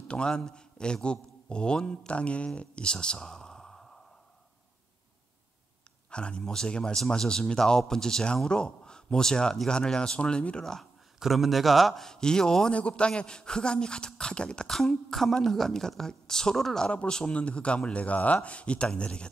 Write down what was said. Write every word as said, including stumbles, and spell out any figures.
동안 애굽 온 땅에 있어서. 하나님 모세에게 말씀하셨습니다. 아홉 번째 재앙으로 모세야, 네가 하늘 향해 손을 내밀어라. 그러면 내가 이 온 애굽 땅에 흑암이 가득하게 하겠다. 캄캄한 흑암이 가득하게, 서로를 알아볼 수 없는 흑암을 내가 이 땅에 내리겠다.